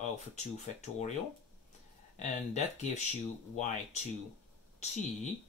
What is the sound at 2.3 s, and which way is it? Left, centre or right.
Speech, centre.